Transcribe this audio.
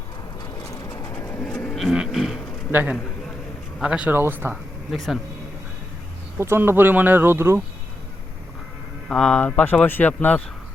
দেখেন আকাশের অবস্থা, দেখছেন প্রচণ্ড পরিমাণে রোদ্রু, আর পাশাপাশি আপনার।